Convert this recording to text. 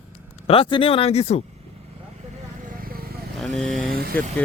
रस्ते नाही म्हणून आम्ही दिसू. आणि शेतकरी.